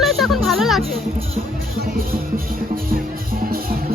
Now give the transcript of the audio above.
তো এখন ভালো লাগে।